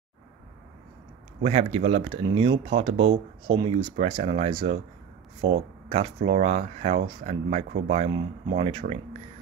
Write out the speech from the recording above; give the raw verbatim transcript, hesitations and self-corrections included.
We have developed a new portable home-use breath analyzer for gut flora health and microbiome monitoring.